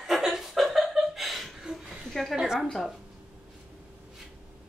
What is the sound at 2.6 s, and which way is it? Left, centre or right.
Speech, centre.